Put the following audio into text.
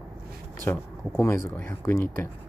じゃあ、お米酢が102点。